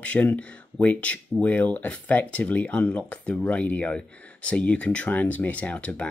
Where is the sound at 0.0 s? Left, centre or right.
Centre.